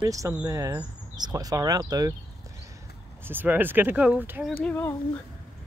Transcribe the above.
There is some there. It's quite far out though. This is where it's going to go terribly wrong.